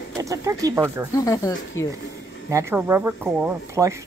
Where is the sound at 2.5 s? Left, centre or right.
Centre.